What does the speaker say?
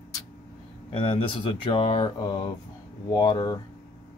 And then this is a jar of water.